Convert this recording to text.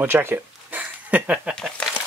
My jacket.